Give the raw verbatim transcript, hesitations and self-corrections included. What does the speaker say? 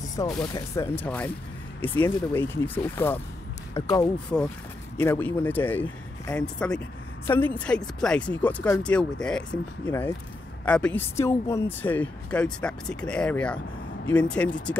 To start work at a certain time. It's the end of the week and you've sort of got a goal for, you know, what you want to do, and something something takes place and you've got to go and deal with it, you know, uh, but you still want to go to that particular area you intended to go.